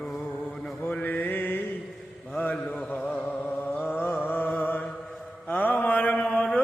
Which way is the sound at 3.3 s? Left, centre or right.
Left.